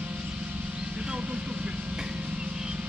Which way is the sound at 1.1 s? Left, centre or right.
Right.